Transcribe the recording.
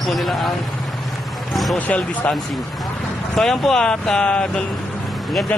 Po nila ang social distancing. So ayan po at hanggang dyan.